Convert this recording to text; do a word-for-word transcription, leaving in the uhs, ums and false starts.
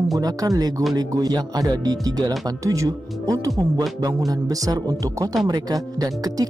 Menggunakan Lego-Lego yang ada di tiga delapan tujuh untuk membuat bangunan besar untuk kota mereka, dan ketika